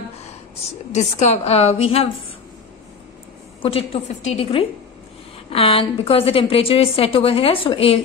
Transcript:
put it to 50 degree, and because the temperature is set over here, so